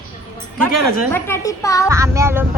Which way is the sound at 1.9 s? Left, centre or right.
Centre.